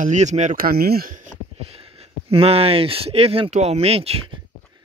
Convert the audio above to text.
Alisma era o caminho, mas eventualmente.